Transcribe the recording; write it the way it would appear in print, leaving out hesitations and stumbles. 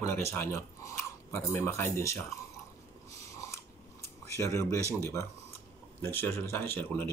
Ko na rin sa kanya para may makain din siya. Share your blessing, di ba? Nag-share sila sa akin, share ko na din.